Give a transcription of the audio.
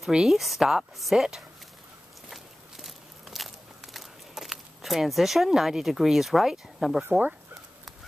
3, stop, sit. Transition, 90 degrees right, number 4.